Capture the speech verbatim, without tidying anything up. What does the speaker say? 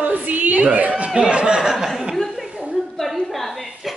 Rosie. Right. You look like a little bunny rabbit.